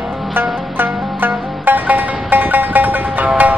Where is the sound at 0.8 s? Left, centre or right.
Right.